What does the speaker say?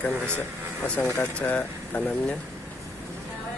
Akan pasang kaca tanamnya.